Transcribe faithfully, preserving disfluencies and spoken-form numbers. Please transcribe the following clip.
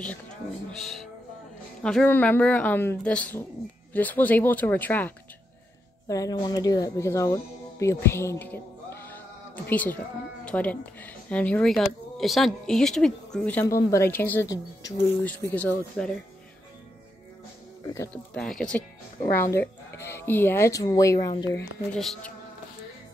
Just got the wings. Now, if you remember, um, this this was able to retract, but I didn't want to do that because that would be a pain to get the pieces back on, so I didn't. And here we got, it's not, it used to be Gru's emblem, but I changed it to Drew's because it looked better. We got the back, it's like rounder. Yeah, it's way rounder. We just.